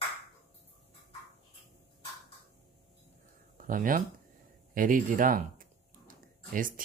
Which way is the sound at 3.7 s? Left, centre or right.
Right.